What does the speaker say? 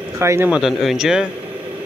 Kaynamadan önce.